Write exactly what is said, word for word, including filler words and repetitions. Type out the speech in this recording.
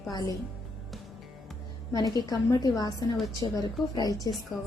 మనకి కమ్మటి వాసన వచ్చే వరకు ఫ్రై చేసుకోవాలి.